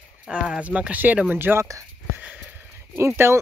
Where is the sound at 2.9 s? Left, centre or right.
Right.